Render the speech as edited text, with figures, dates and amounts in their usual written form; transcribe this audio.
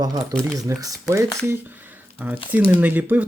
Багато різних спецій. Ціни не ліпив.